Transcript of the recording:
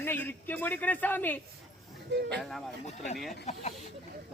இருக்க முடிக்கிற சாமி. மூத்திர நீ.